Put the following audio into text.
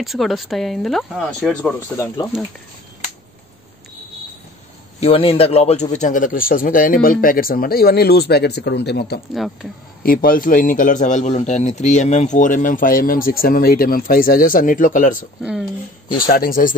Shades కూడా వస్తాయా ఇందులో? షేడ్స్ కూడా వస్తాయి దాంట్లో. ఇవన్నీ ఇందాక లోపల చూపించాం కదా క్రిస్టల్స్ మీకు, అవన్నీ బల్క్ ప్యాకెట్స్ అనమాట. ఇవన్నీ లూజ్ ప్యాకెట్స్ ఇక్కడ ఉంటాయి మొత్తం. ఈ పర్ల్స్ లో ఎన్ని కలర్స్ అవైలబుల్ ఉంటాయి అన్ని 3 mm, 4 mm, 5 mm, 6 mm, 8 mm, 5 sizes అన్నిట్లో కలర్స్. ఈ స్టార్టింగ్ సైజ్.